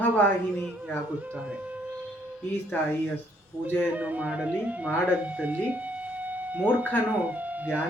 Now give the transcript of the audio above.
ಸಿಂಹವಾಹಿನಿಯಾಗುತ್ತಾಳೆ. ಈ ತಾಯಿಯ ಪೂಜೆಯನ್ನು ಮಾಡದಲ್ಲಿ ಮೂರ್ಖನು ಜ್ಞಾನಿ.